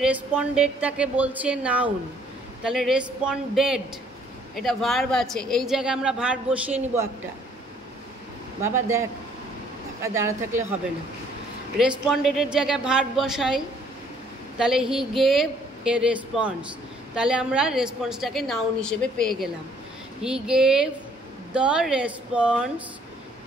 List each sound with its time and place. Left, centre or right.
0.0 s a woman's voice: centre
8.6 s speech: centre
10.0 s speech: centre
12.1 s a woman's voice: centre
14.6 s a woman's voice: centre